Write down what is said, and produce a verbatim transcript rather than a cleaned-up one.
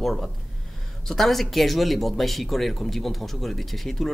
বরবাদ। So তারা যে casually বদমাইশি করে এরকম জীবন ধ্বংস করে দিচ্ছে, সেই তুলনায়।